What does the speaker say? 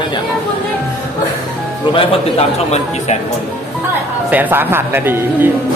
เนี่ย รู้ไหมคนติดตามช่องมันกี่แสนคน แสนสาหัสนะดิ